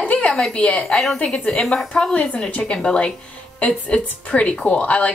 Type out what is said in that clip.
I think that might be it. I don't think it probably isn't a chicken, but like, it's pretty cool. I like